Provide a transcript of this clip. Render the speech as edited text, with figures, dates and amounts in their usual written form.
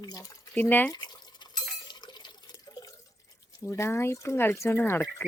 പിന്നെ ഉടായിപ്പും കളിച്ചോണ്ട് നടക്കുക.